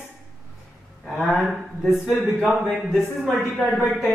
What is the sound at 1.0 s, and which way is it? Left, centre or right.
Speech, centre.